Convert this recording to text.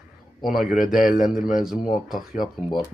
Ona göre değerlendirmenizi muhakkak yapın bu.